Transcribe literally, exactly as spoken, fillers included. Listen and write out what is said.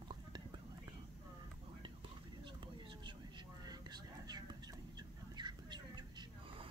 Click that bell icon. When we do upload videos up on YouTube Twitch. Because guys, Triple X YouTube and Triple X Twitch.